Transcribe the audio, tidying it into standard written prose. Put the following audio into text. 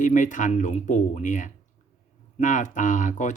ที่ไม่ทันหลวงปู่เนี่ย หน้าตาก็